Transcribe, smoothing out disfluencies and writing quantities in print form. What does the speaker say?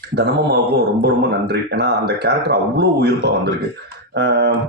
தனமம்மாவுக்கும் ரொம்ப ரொம்ப நன்றி. ஏன்னா அந்த கேரக்டர் அவ்வளோ உயிர்ப்பாக வந்திருக்கு.